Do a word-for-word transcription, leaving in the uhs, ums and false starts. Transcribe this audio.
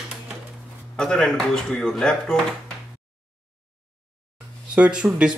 Other end goes to your laptop. So it should